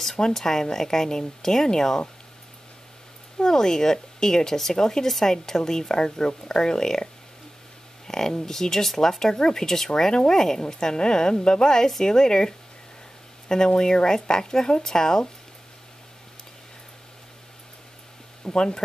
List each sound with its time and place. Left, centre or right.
0.0 s speech: centre
3.3 s speech: centre
8.1 s speech: centre
18.4 s speech: left